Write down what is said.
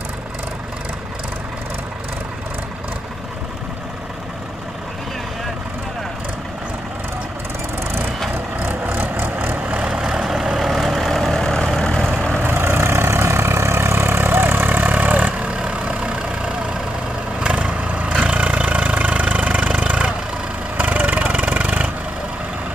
(no speech)